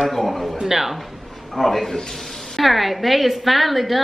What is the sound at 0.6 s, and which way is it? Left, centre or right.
Speech, centre.